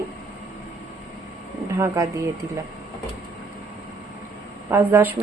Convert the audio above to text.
ঢাকা দিয়ে দিলাম। 5-10।